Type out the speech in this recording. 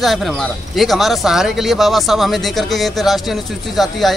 जाए फिर हमारा एक हमारा सहारे के लिए बाबा साहब हमें दे करके गए थे राष्ट्रीय अनुसूचित जाति।